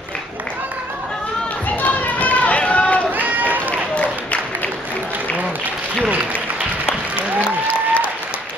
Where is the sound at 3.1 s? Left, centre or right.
Right.